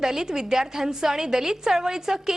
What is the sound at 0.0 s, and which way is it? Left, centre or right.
A woman's voice, centre.